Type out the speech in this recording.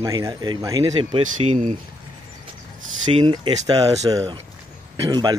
Imagínense pues sin estas